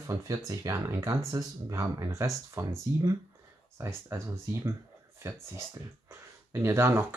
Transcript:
Von 40 wären ein Ganzes und wir haben einen Rest von 7, das heißt also 7 Vierzigstel. Wenn ihr da noch